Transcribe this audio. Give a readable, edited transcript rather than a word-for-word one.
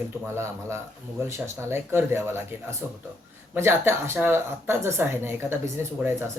तुम्हाला आम्हाला मुघल शासनाला एक कर द्यावा लागेल असं होतं. म्हणजे आता जसं आहे ना, एखादा बिझनेस उघडायचा असेल.